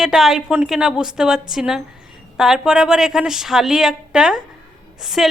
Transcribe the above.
এটা আইফোন কিনা বুঝতে পারছি না। তারপর আবার এখানে শালি একটা।